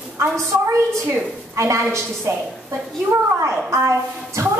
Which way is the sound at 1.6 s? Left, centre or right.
Right.